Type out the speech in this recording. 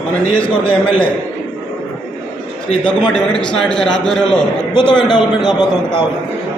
మన నియోజకవర్గ ఎమ్మెల్యే శ్రీ దగ్గుమాటి వెంకటకృష్ణారెడ్డి గారి ఆధ్వర్యంలో అద్భుతమైన డెవలప్మెంట్ కాబోతుంది కావాలి.